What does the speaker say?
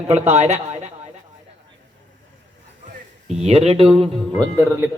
ಕೊಳ್ತಾ ಇದೆ. 2-1ರಲ್ಲಿ.